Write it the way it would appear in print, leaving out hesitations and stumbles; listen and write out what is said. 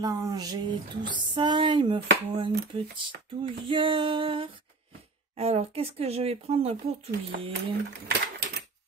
Mélanger tout ça, il me faut un petit touilleur. Alors, qu'est-ce que je vais prendre pour touiller?